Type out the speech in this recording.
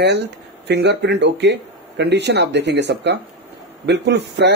Health, fingerprint okay, condition आप देखेंगे सबका बिल्कुल।